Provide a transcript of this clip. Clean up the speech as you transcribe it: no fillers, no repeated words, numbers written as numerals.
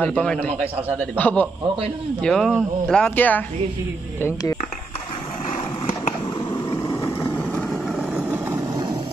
Alfamart Naman kayo sa kalsada, di ba? Opo. Okay lang. Yo, salamat kaya. Sige, sige, sige. Thank you.